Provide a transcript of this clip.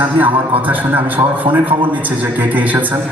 আমার কথা শুনে আমি সবার ফোনে খবর নিচ্ছি যে কে কে এসেছেন।